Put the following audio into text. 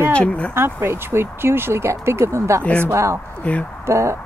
Isn't it? Average. We'd usually get bigger than that as well. Yeah. But